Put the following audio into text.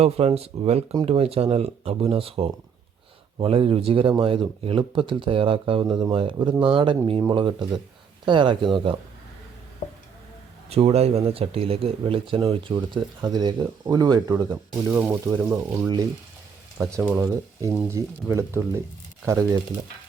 Hello friends, welcome to my channel Abuna's home. വളരെ രുചികരമായതും എളുപ്പത്തിൽ തയ്യാറാക്കാവുന്നതുമായ ഒരു നാടൻ മീൻ മുളകിട്ടത് തയ്യാറാക്കി നോക്കാം. ചൂടായി വന്ന ചട്ടിയിലേക്ക് വെളിച്ചെണ്ണ ഒഴിച്ചു കൊടുത്ത് അതിലേക്ക് ഉലുവ ഇട്ട് കൊടുക്കാം. ഉലുവ മൂത്ത് വരുമ്പോൾ ഉള്ളി, പച്ചമുളക്, ഇഞ്ചി, വെളുത്തുള്ളി, കറിവേപ്പില.